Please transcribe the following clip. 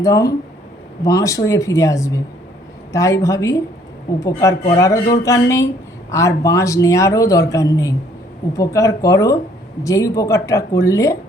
একদম বাঁশ হয়ে ফিরে আসবে। তাই ভাবি উপকার করারও দরকার নেই আর বাঁশ নেওয়ারও দরকার নেই। উপকার করো, যেই উপকারটা করলে।